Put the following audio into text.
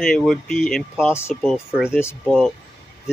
It would be impossible for this bolt.